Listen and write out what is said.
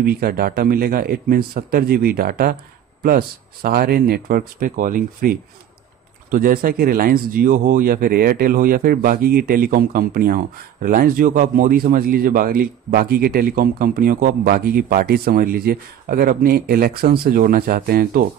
GB का data मिलेगा। It means 70 GB data plus सारे नेटवर्क्स पे कॉलिंग फ्री। तो जैसा कि रिलायंस जियो हो या फिर एयरटेल हो या फिर बाकी की टेलीकॉम कंपनियां हो, रिलायंस जियो को आप मोदी समझ लीजिए, बाकी के टेलीकॉम कंपनियों को आप बाकी की पार्टी समझ लीजिए, अगर अपने इलेक्शन से जोड़ना चाहते हैं तो।